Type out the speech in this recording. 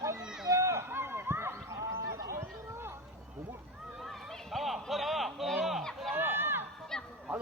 나와, 더 나와, 더 나와, 더 나와.